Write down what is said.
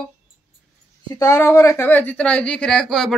सितारा work है भाई, जितना ही दिख रहा है, कोई।